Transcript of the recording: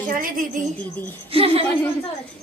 वाली दीदी। दीदी।